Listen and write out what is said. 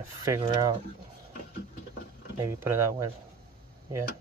Figure out, maybe put it that way. Yeah.